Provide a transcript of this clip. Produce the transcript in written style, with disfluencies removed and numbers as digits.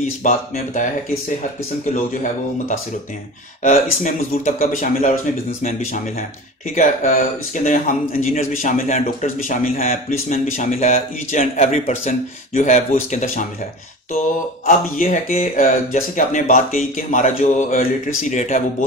इस बात में बताया है कि इससे हर किस्म के लोग जो है वो मुतासर होते हैं। इसमें मजदूर तबका भी शामिल है और उसमें बिजनेसमैन भी शामिल हैं, ठीक है। इसके अंदर हम इंजीनियर्स भी शामिल हैं, डॉक्टर्स भी शामिल हैं, पुलिसमैन भी शामिल है, each and every person जो है वो इसके अंदर शामिल है। तो अब ये है कि जैसे कि आपने बात कही कि हमारा जो लिटरेसी रेट है वो बहुत।